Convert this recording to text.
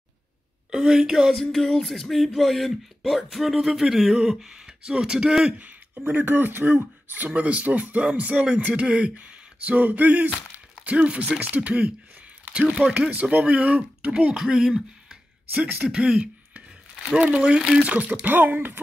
Alright guys and girls, it's me Brian, back for another video. So today I'm going to go through some of the stuff that I'm selling today. So these, 2 for 60p, 2 packets of Oreo double cream, 60p. Normally these cost £1.